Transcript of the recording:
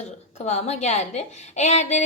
Kıvama geldi. Eğer